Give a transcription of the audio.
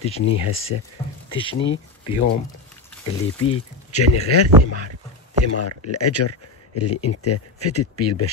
تجني هسه، تجني بيوم اللي بيه جني غير ثمار، ثمار الأجر اللي أنت فدت بيه.